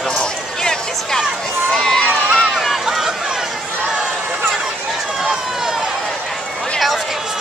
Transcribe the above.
Yeah, just got.